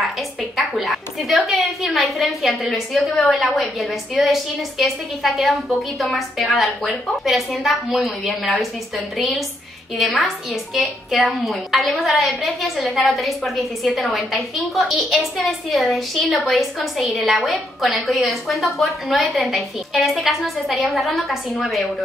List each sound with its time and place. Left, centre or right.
0.6 s a woman's voice: centre